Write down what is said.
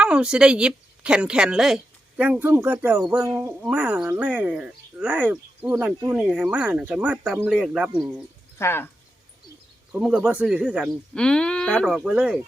าสิได้หยิบแข็งๆเลย จังซุ่มก็เจ้าเบิ่งมาในไล่ผู้นั้นผู้นี้ให้มาน่ะก็มาตำเลขดับนี่ ค่ะ ผมก็บ่ซื้อคือกัน อืม ตัดออกไปเลย